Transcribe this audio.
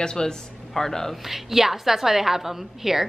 Guess was part of. Yeah, so that's why they have them here.